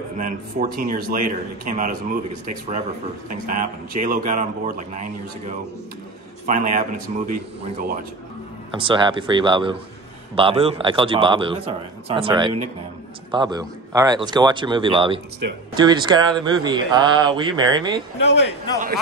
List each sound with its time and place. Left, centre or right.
0.2 s a man's voice: right
6.4 s a man's voice: right
8.7 s speech: centre
18.2 s a man's voice: left